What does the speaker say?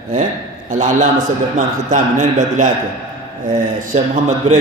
Al-Allama Said Rahman Khitami, nani badala yake? Sheikh Muhammad.